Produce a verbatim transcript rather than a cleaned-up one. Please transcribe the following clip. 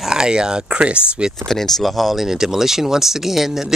Hi, uh, Chris with Peninsula Hauling and Demolition once again.